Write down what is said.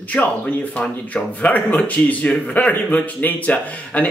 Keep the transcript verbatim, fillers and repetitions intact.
Job, and you find your job very much easier, very much neater, and